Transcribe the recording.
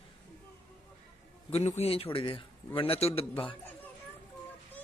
गुन्नू को यहीं छोड़ दिया, वरना तू डब्बा।